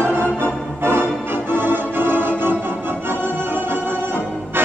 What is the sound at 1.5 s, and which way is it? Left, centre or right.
Organ, right.